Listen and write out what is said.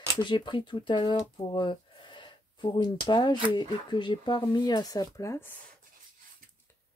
Que j'ai pris tout à l'heure pour une page et que j'ai pas remis à sa place.